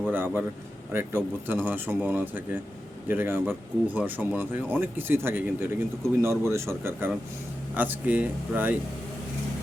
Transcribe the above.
আবার আরেকটা অভ্যুত্থান হওয়ার সম্ভাবনা থাকে, যেটাকে আবার কু হওয়ার সম্ভাবনা থাকে, অনেক কিছুই থাকে। কিন্তু এটা কিন্তু খুবই নড়বড়ে সরকার, কারণ আজকে প্রায়